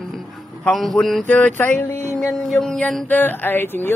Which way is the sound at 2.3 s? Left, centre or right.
Centre.